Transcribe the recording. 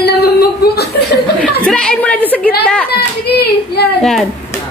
Naman magbukas. Sirain mo na dyan sa gitna. Sige, yan. Yan.